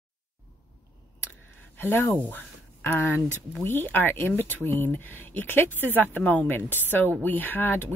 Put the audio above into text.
Hello, and we are in between eclipses at the moment. So we